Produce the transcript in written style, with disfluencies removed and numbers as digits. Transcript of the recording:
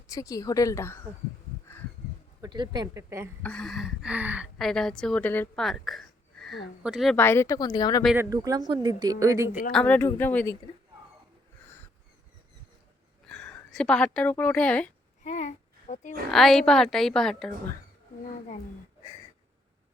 হচ্ছে কি হোটেলটা? হোটেল প্যাঁ প্যাঁ। আর এটা হচ্ছে হোটেলের পার্ক। হোটেলের বাইরেটা কোন দিকে? আমরা বাইরে ঢুকলাম কোন দিক দিয়ে? ওই দিক দিয়ে আমরা ঢুকলাম, ওই দিক দিয়ে না? সে পাহাড়টার উপর উঠে যাবে। হ্যাঁ। আর এই পাহাড়টার উপর। না, জানি না।